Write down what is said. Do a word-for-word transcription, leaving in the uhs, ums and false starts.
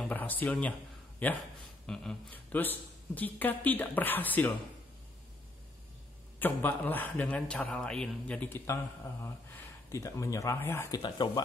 Berhasilnya ya. Terus jika tidak berhasil, cobalah dengan cara lain. Jadi kita uh, tidak menyerah ya, kita coba.